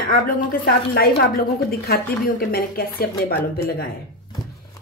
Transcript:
आप लोगों के साथ लाइव आप लोगों को दिखाती भी हूँ कि मैंने कैसे अपने बालों पे लगाया है।